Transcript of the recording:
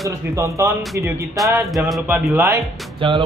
Terus ditonton video kita, jangan lupa di like, Jangan.